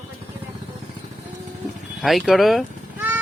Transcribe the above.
High করো।